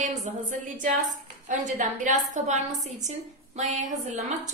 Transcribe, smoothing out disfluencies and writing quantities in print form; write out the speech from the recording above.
Mayamızı hazırlayacağız. Önceden biraz kabarması için mayayı hazırlamak